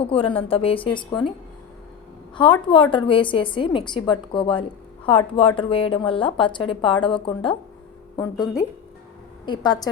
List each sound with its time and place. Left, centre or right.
0.0 s a woman's voice: left
2.3 s a woman's voice: left